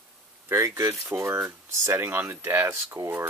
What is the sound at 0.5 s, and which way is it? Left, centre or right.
Speech, right.